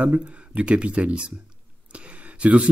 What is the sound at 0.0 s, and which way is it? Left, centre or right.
Speech, right.